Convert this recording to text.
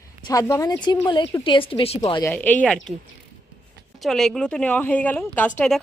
ছাদ বাগানের সিম বলে একটু টেস্ট বেশি পাওয়া যায়, এই আর কি। চলো এগুলো তো নেওয়া হয়ে গেল। গাছটায় দেখো।